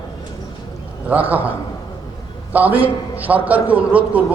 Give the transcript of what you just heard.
রাখা হয়নি। তা আমি সরকারকে অনুরোধ করব।